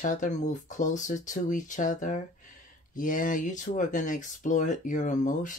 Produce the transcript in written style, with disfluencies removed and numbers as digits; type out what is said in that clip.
Other, move closer to each other. Yeah, you two are going to explore your emotions.